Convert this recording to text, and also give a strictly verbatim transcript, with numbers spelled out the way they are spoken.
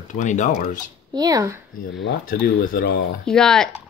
twenty dollars. Yeah. You had a lot to do with it all. You got